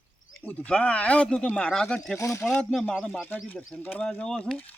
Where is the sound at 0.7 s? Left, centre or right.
Centre.